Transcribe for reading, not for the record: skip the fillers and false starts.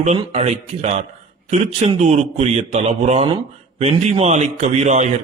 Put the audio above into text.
அழைக்கிறார். திருச்செந்தூருக்குரிய தலபுராணம் வென்றிமாலை கவிராயர்.